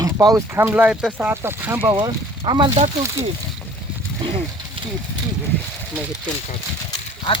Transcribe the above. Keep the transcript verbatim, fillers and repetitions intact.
पाऊस थांबलाय तसं आता थांबावं. आम्हाला दाखव की ती- ती घेतो. मग हे पेन काढ.